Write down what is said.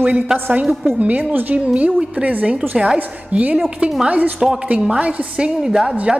Ele está saindo por menos de R$ 1.300 e ele é o que tem mais estoque, tem mais de 100 unidades já.